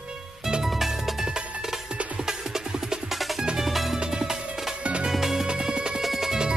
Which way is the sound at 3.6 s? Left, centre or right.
Centre.